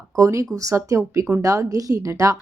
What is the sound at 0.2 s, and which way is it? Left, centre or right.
A woman's voice, right.